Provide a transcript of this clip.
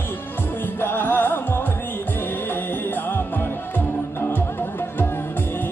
খুঁজা মরি রে আমার সোনা বন্ধু রে।